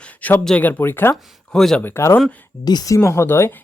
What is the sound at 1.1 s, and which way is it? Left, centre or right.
Speech, centre.